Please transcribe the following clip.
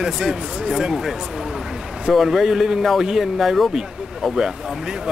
Same place. So, and where are you living now, here in Nairobi? Or where? I'm living.